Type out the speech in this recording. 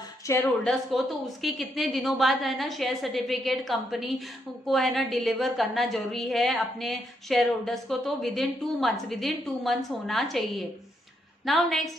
Share holders को, तो उसके कितने दिनों बाद है ना share certificate company को है ना डिलीवर करना जरूरी है अपने शेयर होल्डर्स को, तो within 2 months होना चाहिए। Now next.